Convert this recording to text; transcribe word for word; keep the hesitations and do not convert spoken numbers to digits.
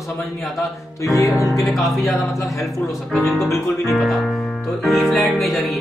समझ नहीं आता, तो ये उनके लिए काफी ज्यादा मतलब हेल्पफुल हो सकता है जिनको बिल्कुल भी नहीं पता। तो E flat major.